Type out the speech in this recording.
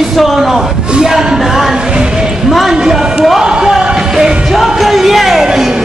Sono viandanti, mangiafuoco e giocolieri.